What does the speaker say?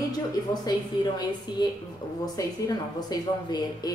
E vocês viram esse... Vocês viram não, vocês vão ver.